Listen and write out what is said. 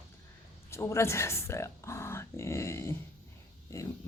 쪼그라들었어요. 예.